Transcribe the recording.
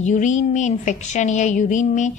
Urine में infection या urine में।